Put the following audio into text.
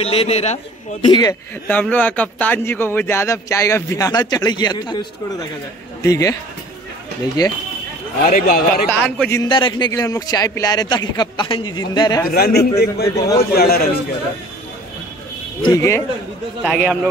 ले नहीं रहा, ठीक है। तो हम लोग कप्तान जी को वो ज्यादा चाय का प्यारा चढ़ गया था, ठीक है। देखिए और एक बार कप्तान को जिंदा रखने के लिए हम लोग चाय पिला रहे ताकि कप्तान जी जिंदा रहे। रनिंग देख भाई, बहुत ज्यादा रनिंग कर रहा है, ठीक है, ताकि हम लोग।